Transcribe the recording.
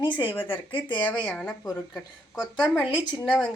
செய்வதற்கு தேவையான பொருட்கள்: கொத்தமல்லி, சின்ன வெங்காயம்.